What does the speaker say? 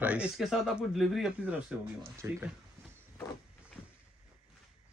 इसके साथ आपको डिलीवरी अपनी तरफ से होगी, ठीक है।